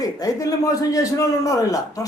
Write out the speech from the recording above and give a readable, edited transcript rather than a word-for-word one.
రైతుల్ని మోసం చేసిన వాళ్ళు ఉన్నారు ఇలా.